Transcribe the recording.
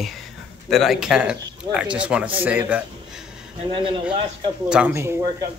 That I can't. I just want to say that And then in the last couple of Tommy, weeks, we'll work up.